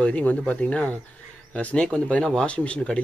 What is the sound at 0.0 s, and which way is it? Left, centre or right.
Speech, left.